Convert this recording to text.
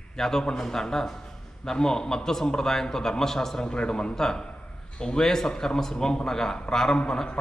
ಜಾದೋಪಣ್ಣಂತಾಂಡ ಧರ್ಮ ಮಧ್ವ ಸಂಪ್ರದಾಯಂತ ಧರ್ಮಶಾಸ್ತ್ರಂಕ್ಲೇಡು ಮಂತ ಒವ್ವೇ ಸತ್ಕರ್ಮ ಸರ್ವಂಪನಗ.